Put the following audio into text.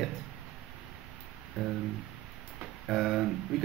And we